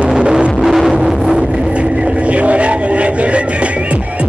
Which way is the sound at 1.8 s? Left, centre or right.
Right.